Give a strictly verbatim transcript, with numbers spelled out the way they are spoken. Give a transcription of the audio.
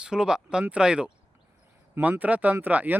ಸುಲಭ ತಂತ್ರ ಇದು, ಮಂತ್ರ ತಂತ್ರ.